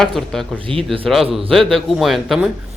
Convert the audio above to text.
Трактор також їде зразу з документами.